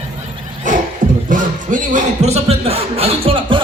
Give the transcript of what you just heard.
थोडं थोडं वहिनी, वहिनी, थोडासा प्रयत्न अजून, थोडा थोडा.